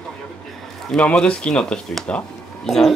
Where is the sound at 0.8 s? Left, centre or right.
Centre.